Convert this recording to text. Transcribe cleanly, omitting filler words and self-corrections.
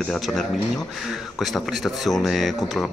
Della Giana Erminio, questa prestazione contro la